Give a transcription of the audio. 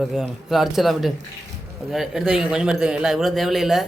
Okay, அடிச்சிடலாம் விட்டு. Okay, எடுத்து வைங்க, கொஞ்சமாக எடுத்து வைங்க. இல்லை, இவ்வளோ தேவையில்லை.